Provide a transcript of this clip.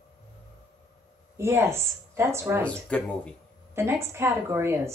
Yes, that's right. It was a good movie. The next category is.